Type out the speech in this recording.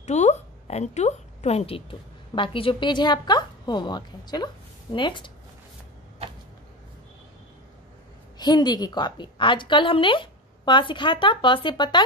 2 and 2 22। बाकी जो page है आपका होमवर्क है। चलो नेक्स्ट, हिंदी की कॉपी। आज कल हमने प सिखाया था, प से पतंग।